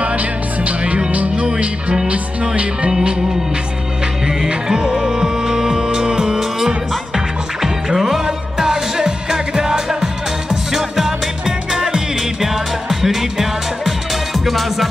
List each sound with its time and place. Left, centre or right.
0.0 s music: right
1.3 s music: right
2.9 s music: right
4.6 s music: centre
14.3 s music: centre